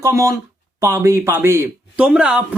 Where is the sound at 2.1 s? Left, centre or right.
Centre.